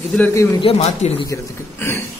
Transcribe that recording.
இதில் இருக்க யூனிட்டே மாற்றி எழுதிக்கிறதுக்கு.